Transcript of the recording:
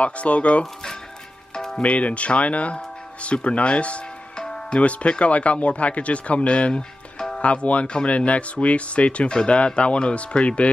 Box logo, made in China, super nice. Newest pickup, I got more packages coming in. Have one coming in next week, stay tuned for that. That one was pretty big.